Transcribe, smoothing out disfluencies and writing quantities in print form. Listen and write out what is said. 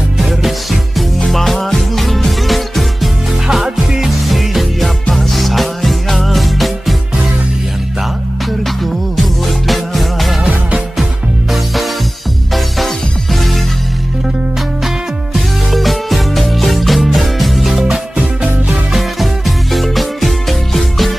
Tersipu malu, hati siapa sayang yang tak tergoda.